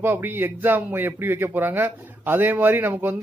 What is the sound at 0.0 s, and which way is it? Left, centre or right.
Speech, right.